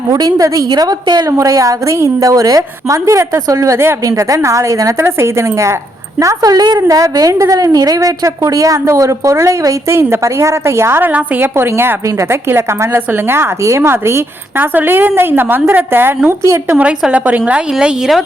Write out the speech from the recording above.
முடிந்தது 27 முறையாகுது இந்த ஒரு மந்திரத்தை சொல்வது அப்படின்றத நாளைய தினத்துல செய்துனுங்க. நான் சொல்லியிருந்த வேண்டுதலை நிறைவேற்றக்கூடிய அந்த ஒரு பொருளை வைத்து இந்த பரிகாரத்தை யாரெல்லாம் செய்ய போறீங்க அப்படின்றத கீழே கமெண்ட்ல சொல்லுங்க. அதே மாதிரி நான் சொல்லியிருந்த இந்த மந்திரத்தை 108 முறை சொல்ல போறீங்களா, இல்லை.